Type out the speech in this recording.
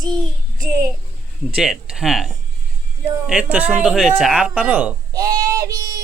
G J. Z, হ্যাঁ, এই তো সুন্দর হয়েছে। আর পারো? A B.